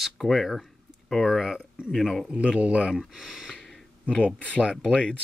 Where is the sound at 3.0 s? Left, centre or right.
Centre.